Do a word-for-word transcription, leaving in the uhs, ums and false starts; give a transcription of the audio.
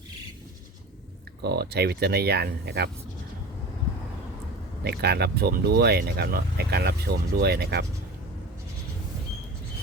ก็ใช้วิจารณญาณนะครับ ในการรับชมด้วยนะครับเนาะในการรับชมด้วยนะครับ